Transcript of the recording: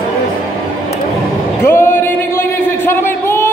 Good evening, ladies and gentlemen, boys.